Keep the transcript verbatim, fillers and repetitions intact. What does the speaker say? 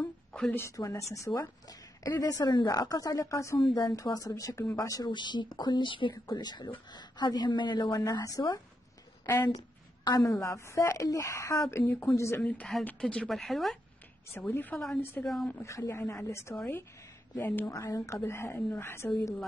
كلش تونسنا سوا. اللي دا يصير إنه دا أقرأ تعليقاتهم، دا نتواصل بشكل مباشر، والشي كلش فيك كلش حلو. هذه همين لوناها سوا and I'm in love. فاللي حاب إنه يكون جزء من هالتجربة الحلوة يسوي لي follow على الانستغرام ويخلي عينه على ال story، لأنه أعلن قبلها إنه راح أسوي.